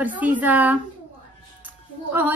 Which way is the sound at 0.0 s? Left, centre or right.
Centre.